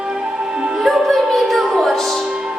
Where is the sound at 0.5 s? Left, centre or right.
Centre.